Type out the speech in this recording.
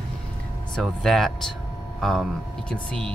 So that you can see.